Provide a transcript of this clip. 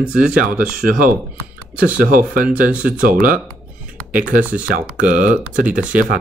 直角的时候，这时候分针是走了 x 小格，这里的写法。